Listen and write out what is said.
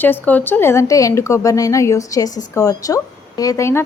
చేసుకోవచ్చు, లేదంటే ఎండు కొబ్బరినైనా యూస్ చేసేసుకోవచ్చు. ఏదైనా.